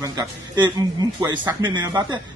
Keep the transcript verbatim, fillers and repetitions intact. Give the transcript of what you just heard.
vennkat. E m kwè sa k mennen anba tè.